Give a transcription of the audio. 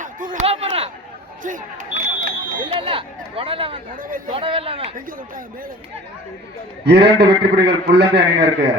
2 வெற்றி புள்ளிகள் புல்லந்தை அணியினருக்கு.